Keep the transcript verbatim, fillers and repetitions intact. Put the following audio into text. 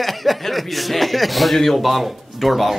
Better be today. I'm gonna do the old bottle, door bottle.